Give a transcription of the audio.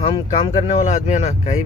हम काम करने वाला आदमी है ना, कहीं।